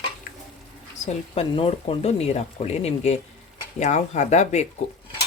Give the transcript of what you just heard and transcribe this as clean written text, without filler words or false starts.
ಸ್ವಲ್ಪ ನೋಡಿಕೊಂಡು ನೀರು ಹಾಕ್ಕೊಳ್ಳಿ, ನಿಮಗೆ ಯಾವ ಹದ ಬೇಕು.